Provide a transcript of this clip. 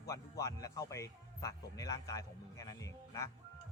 วันทุกวันแล้วเข้าไปสะสมในร่างกายของมึงแค่นั้นเองนะ